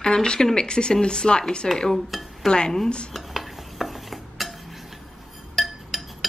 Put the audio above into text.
And I'm just going to mix this in slightly so it all blends.